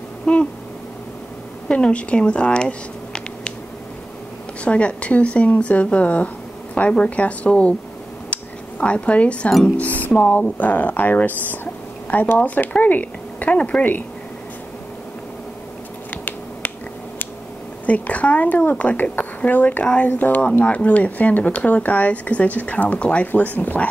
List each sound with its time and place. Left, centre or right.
0.2 s a sound: centre
1.7 s speech: centre
4.6 s speech: left
8.3 s cutlery: centre
9.8 s speech: left
17.8 s speech: left